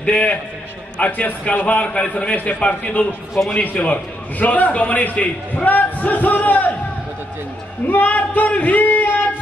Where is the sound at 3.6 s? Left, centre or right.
Left.